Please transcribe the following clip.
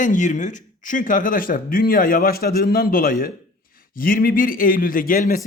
23? Çünkü arkadaşlar dünya yavaşladığından dolayı 21 Eylül'de gelmesi